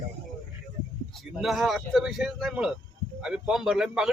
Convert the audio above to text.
चिन्ह हा आजचा विषयच नाही मुळात. आम्ही फॉर्म भरला, मागणी.